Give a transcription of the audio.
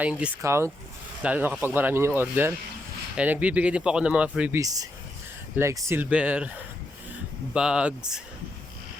Tayong discount, lalo na kapag marami yung order. And nagbibigay din po ako ng mga freebies like silver, bags.